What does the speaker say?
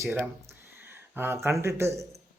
തരാം. കണ്ടിട്ട്.